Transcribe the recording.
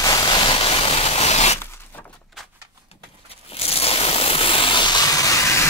(no speech)